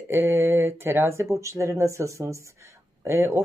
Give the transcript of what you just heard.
Terazi burçları nasılsınız?